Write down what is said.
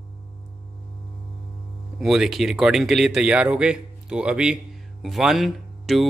वो देखिए रिकॉर्डिंग के लिए तैयार हो गए। तो अभी 1 2।